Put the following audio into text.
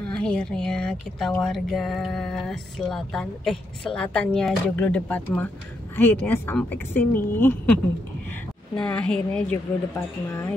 Akhirnya kita warga selatannya Joglo de Padma akhirnya sampai ke sini. Nah, akhirnya Joglo de Padma.